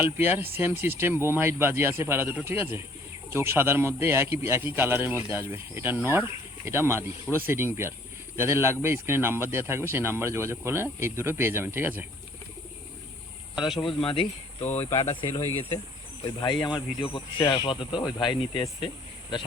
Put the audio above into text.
লাল pair same system, bomb height বাজি আছে পায়রা দুটো, ঠিক আছে? চোখ সাদার মধ্যে, একই একই কালারের মধ্যে আসবে। এটা নর, এটা মাদি, পুরো সেটিং পেয়ার। যাদের লাগবে স্ক্রিনে নাম্বার দেওয়া থাকবে, সেই নাম্বারে যোগাযোগ করলে এই দুটো পেয়ে যাবেন, ঠিক আছে? সাদা সবুজ মাদি, তো ওই পায়রাটা সেল হয়ে গেছে। ওই ভাই আমার ভিডিও করছে আপাতত, ওই ভাই নিতে এসছে। এটা।